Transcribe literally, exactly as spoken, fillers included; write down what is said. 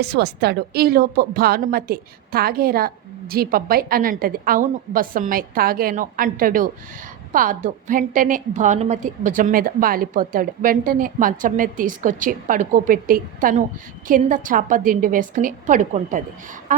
వస్తాడు. ఈలోపు భానుమతి తాగేరా జీపబ్బాయి అని అంటది. అవును బస్సమ్మాయి తాగాను అంటాడు పార్థు. వెంటనే భానుమతి భుజం మీద వాలిపోతాడు. వెంటనే మంచం మీద తీసుకొచ్చి పడుకోబెట్టి తను కింద చాప దిండు వేసుకుని పడుకుంటుంది.